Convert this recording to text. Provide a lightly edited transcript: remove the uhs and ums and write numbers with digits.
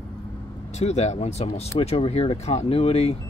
to that one. So I'm going to switch over here to continuity.